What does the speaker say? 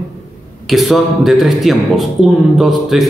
que son de tres tiempos, 1, 2, 3.